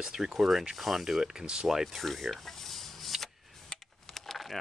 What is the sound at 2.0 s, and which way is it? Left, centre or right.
Camera, centre.